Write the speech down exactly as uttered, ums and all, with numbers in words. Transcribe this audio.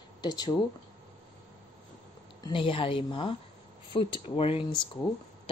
တချို့နေရာတွေမှာ foot wearings ကို။